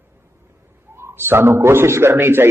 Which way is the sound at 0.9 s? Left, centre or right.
Right.